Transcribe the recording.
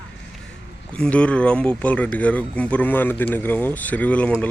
కుందూరు రాంభూపాల్ రెడ్డి గారు, గుంపురుమానదిన్నె గ్రామం, సిరివెల్ల మండలం.